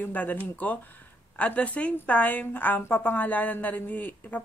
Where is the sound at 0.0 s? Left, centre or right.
Left.